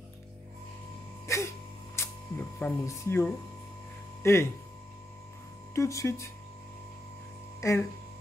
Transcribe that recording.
La femme aussi, oh. Et tout de suite, elle.